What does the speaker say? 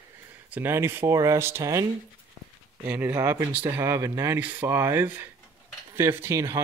It's a 94 S10, and it happens to have a 95 1500.